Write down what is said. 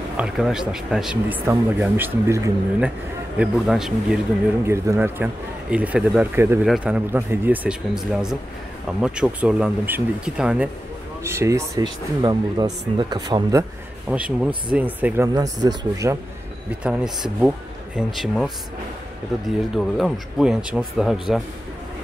Arkadaşlar, ben şimdi İstanbul'a gelmiştim bir günlüğüne ve buradan şimdi geri dönüyorum. Geri dönerken Elif'e de Berkay'a da birer tane buradan hediye seçmemiz lazım. Ama çok zorlandım. Şimdi iki tane şeyi seçtim ben burada aslında kafamda. Ama şimdi bunu size Instagram'dan size soracağım. Bir tanesi bu Encimals ya da diğeri de olabilir ama bu Encimals daha güzel.